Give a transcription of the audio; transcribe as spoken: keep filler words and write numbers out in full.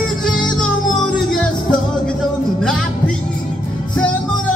지도 모르겠어. 그저 눈앞이.